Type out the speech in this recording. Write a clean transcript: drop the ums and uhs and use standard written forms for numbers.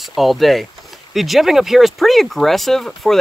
All day. The jimping up here is pretty aggressive for the